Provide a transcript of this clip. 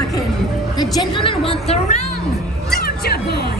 The gentlemen want the rum, don't you, boy?